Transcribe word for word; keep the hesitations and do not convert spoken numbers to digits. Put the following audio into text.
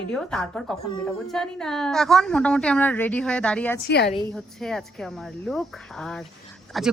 Ready হবো, তারপর কখন বেরোবো জানি না। এখন মোটামুটি আমরা রেডি হয়ে দাঁড়িয়ে আছি। আর এই হচ্ছে আজকে আমার লুক। আর আজকে।